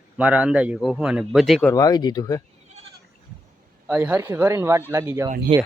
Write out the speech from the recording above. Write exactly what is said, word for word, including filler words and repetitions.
મારા અંદાજે કહું છું. અને બધી કોર વાવી દીધું છે. આજે હરખી કરીને વાટ લાગી જવાની છે.